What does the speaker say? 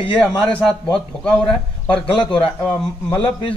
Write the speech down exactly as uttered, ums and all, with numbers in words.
ये हमारे साथ बहुत धोखा हो रहा है और गलत हो रहा है। मतलब।